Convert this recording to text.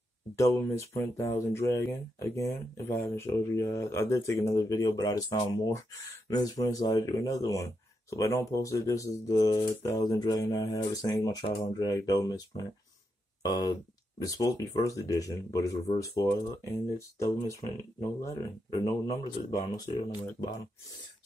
Double misprint Thousand Dragon again. If I haven't showed you guys, I did take another video, but I just found more misprints, so I do another one. So if I don't post it, this is the Thousand Dragon I have. The same as my Chihon Drag double misprint. It's supposed to be first edition, but it's reverse foil and it's double misprint, no lettering, or no numbers at the bottom, no serial number at the bottom.